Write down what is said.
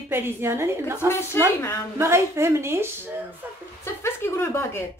Parisiana لأن أصلا ما غيفهمنيش. حتى فاش كيقولوا الباكيت.